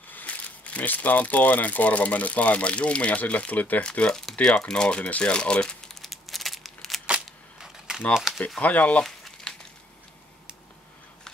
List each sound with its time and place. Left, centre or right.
0.1 s speech: left
4.1 s speech: centre
5.9 s a sound: centre
8.1 s speech: centre
8.5 s speech: left